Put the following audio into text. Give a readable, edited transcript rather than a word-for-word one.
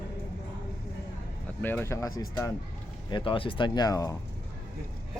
At meron siyang assistant. Ito assistant niya, oh.